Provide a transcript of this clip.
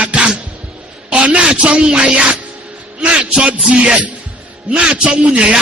Aka ọ na-achọ nwa ya, na-achọ di ya, na-achọ nwunye ya.